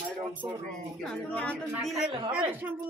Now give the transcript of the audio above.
তুমি এত দিলে এত শ্যাম্পু।